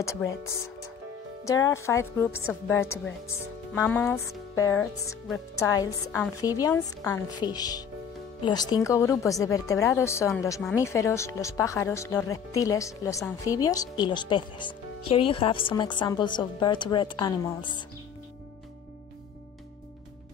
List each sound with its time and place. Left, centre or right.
0.0 s speech: centre